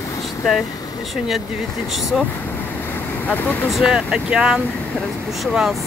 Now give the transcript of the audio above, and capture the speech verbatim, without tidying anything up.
Считай, еще нет девяти часов, а тут уже океан разбушевался.